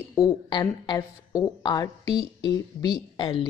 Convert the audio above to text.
COMFORTABLE।